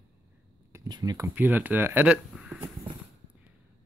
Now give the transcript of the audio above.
From your computer to edit.